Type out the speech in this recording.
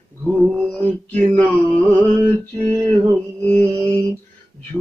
घूम के नाचे हम।